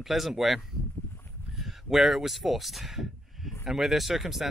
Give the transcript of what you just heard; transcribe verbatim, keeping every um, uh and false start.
Unpleasant way, where it was forced and where their circumstances.